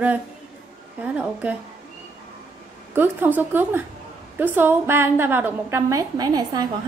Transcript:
Khá là ok. Cước, thông số cước nè. Cước số 3 chúng ta vào được 100m, máy này size khoảng.